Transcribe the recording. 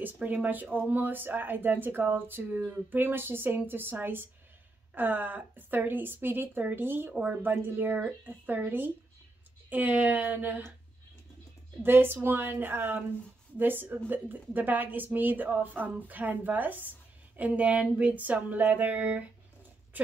It's pretty much almost identical to, pretty much the same to size 30, Speedy 30 or Bandouliere 30. And this one, the bag is made of canvas, and then with some leather.